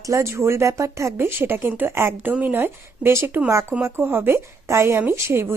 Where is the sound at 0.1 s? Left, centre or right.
Right.